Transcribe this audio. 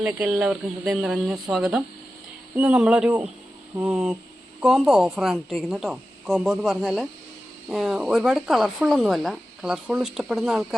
എല്ലാവർക്കും ഹൃദയം നിറഞ്ഞ സ്വാഗതം. ഇന്ന് നമ്മളൊരു കോംബോ ഓഫറാണ് ഇട്ടിരിക്കുന്നത് കേട്ടോ. കോംബോ എന്ന് പറഞ്ഞാൽ ഒരുപാട് കളർഫുള്ളൊന്നുമല്ല. കളർഫുൾ ഇഷ്ടപ്പെടുന്ന ആൾക്കാർ.